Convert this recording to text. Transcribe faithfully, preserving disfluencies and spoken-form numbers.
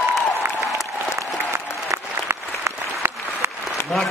Maak.